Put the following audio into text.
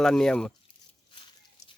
আল্লাহর নিয়ামত।